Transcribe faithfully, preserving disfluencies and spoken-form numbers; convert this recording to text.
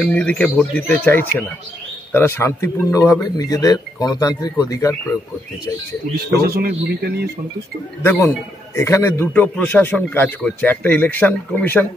নিরিখে ভোট দিতে চাইছে না, তারা শান্তিপূর্ণভাবে নিজেদের গণতান্ত্রিক অধিকার প্রয়োগ করতে চাইছে। পুলিশ প্রশাসনের ভূমিকা নিয়ে সন্তুষ্ট? দেখুন, এখানে দুটো প্রশাসন কাজ করছে, একটা ইলেকশন কমিশন।